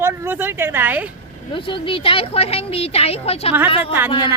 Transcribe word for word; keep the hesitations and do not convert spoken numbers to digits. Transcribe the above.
รู้สึกจากไหน รู้สึกดีใจค่อยแห้งดีใจค่อยชัก มหัศจรรย์เนี่ยนะ